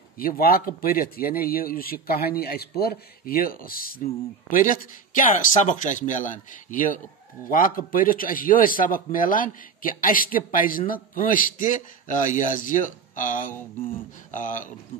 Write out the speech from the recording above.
یہِ واقعہٕ پٔرِتھ، یعنی یہِ یُس یہِ کہانی اَسہِ پٔر، یہِ پٔرِتھ کیٛاہ سبق چھُ اَسہِ میلان؟ یہِ واقعہٕ پٔرِتھ چھُ اَسہِ یِہوٚے سبق میلان کہِ اَسہِ تہِ پَزِ نہٕ کٲنٛسہِ تہِ یہِ حظ یہِ۔